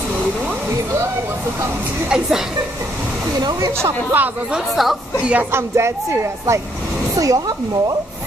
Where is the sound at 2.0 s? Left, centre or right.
Centre.